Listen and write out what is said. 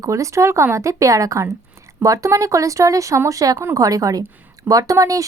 Cholesterol কমাতে পেয়ারা খান। বর্তমানে কোলেস্টেরলের সমস্যা এখন ঘরে ঘরে। বর্তমানে এই